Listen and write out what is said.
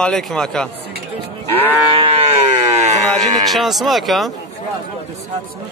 Алейкум, ака. Ғунаҷини чанд сум, ака?